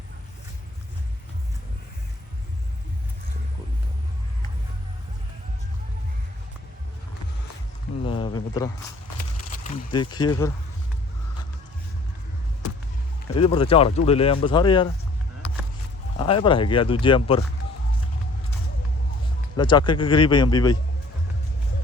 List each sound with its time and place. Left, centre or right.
8.0 s a sound: centre
9.5 s speech: centre
13.3 s speech: centre
16.1 s speech: centre
19.5 s speech: centre